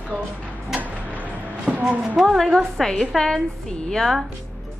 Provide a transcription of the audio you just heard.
哇！你個死 fans 啊！